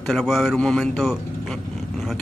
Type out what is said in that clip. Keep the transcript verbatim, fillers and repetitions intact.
Usted la pueda ver un momento.